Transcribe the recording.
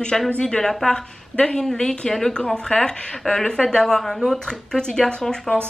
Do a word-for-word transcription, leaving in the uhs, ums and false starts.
Jalousie de la part de Hindley qui est le grand frère. Euh, le fait d'avoir un autre petit garçon, je pense,